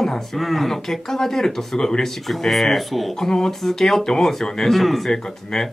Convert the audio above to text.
なんですよ。結果が出るとすごい嬉しくて、このまま続けようって思うんですよね、食生活ね。